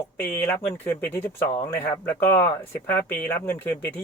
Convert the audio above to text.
6 ปีรับเงินคืนปีที่ 12 นะครับ แล้วก็ 15 ปีรับเงินคืนปีที่